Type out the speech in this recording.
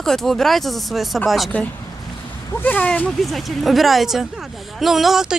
Вы убираете за своей собачкой? Убираем обязательно. Убираете? Да. Ну, много кто.